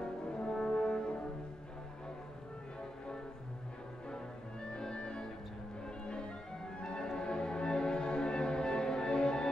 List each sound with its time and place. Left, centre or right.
0.0 s brass instrument: left
4.6 s music: left